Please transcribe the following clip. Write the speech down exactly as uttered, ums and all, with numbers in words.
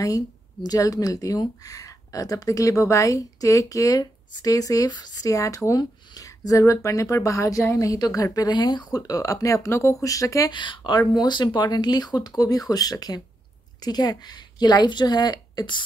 ही जल्द मिलती हूँ, तब तक के लिए bye, take care, stay safe, stay at home. ज़रूरत पड़ने पर बाहर जाएं, नहीं तो घर पे रहें, खुद अपने अपनों को खुश रखें और मोस्ट इम्पॉर्टेंटली ख़ुद को भी खुश रखें, ठीक है। ये लाइफ जो है इट्स।